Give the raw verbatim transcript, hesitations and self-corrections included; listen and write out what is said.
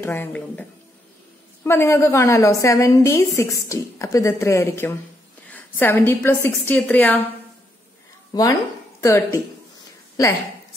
Triangle ഉണ്ട്. അപ്പൊ നിങ്ങൾക്ക് കാണാലോ സെവന്റി സിക്സ്റ്റി. അപ്പൊ ഇത് എത്രയായിരിക്കും? Seventy plus sixty എത്രയാ? വൺ തേർട്ടി അല്ലേ?